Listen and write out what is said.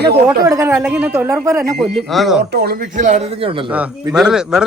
Photo എടുക്കാൻ, അല്ലെങ്കിൽ തൊഴിലുറപ്പുകാർ എന്നെ കൊല്ലും. ഓട്ടോ ഒളിമ്പിക്സിൽ ആയിരുന്നെങ്കിൽ ഉണ്ടല്ലോ. മെഡൽ.